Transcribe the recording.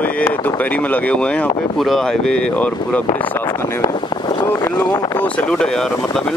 ये दोपहरी में लगे हुए हैं यहाँ पे पूरा हाईवे और पूरा ब्रिज साफ करने में। तो इन लोगों को सैल्यूट है यार, मतलब इन।